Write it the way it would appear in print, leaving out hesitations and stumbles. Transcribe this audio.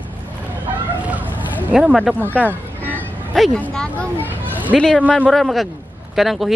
Ngano madlok man ka? Ay, Ang dagom. Dili man mura magag kanang.